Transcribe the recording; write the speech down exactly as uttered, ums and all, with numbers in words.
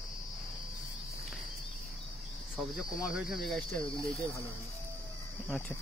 সবচেয়ে কমা ভেবেছিলাম এই গাছটা হবে, কিন্তু এইটাই ভালো হলো। আচ্ছা।